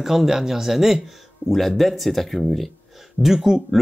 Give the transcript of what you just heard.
50 dernières années où la dette s'est accumulée. Du coup, le